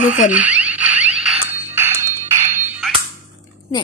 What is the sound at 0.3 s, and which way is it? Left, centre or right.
Rodents, centre.